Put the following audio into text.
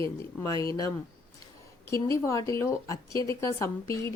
మైనం. కింది వాటిలో అత్యధిక సంపీడ్య.